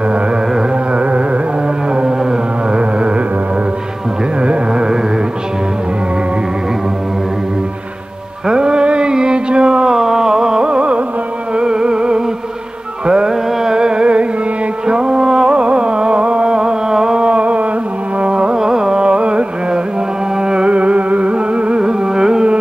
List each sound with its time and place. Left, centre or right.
0.1 s carnatic music: right
2.7 s music: right
4.4 s carnatic music: right
8.5 s a sound: right
9.9 s carnatic music: centre
11.5 s music: right
18.2 s carnatic music: right
20.4 s music: right